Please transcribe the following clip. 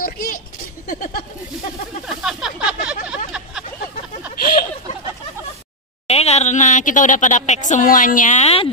Turki. Oke, karena kita udah pada pack semuanya.